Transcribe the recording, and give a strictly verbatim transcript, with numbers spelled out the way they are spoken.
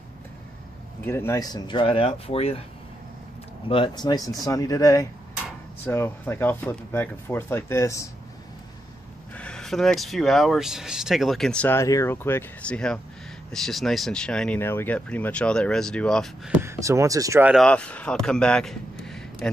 Get it nice and dried out for you. But it's nice and sunny today, so like I'll flip it back and forth like this for the next few hours. Just take a look inside here real quick. See how it's just nice and shiny now. We got pretty much all that residue off. So once it's dried off, I'll come back and